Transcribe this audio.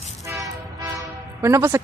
Bueno, pues.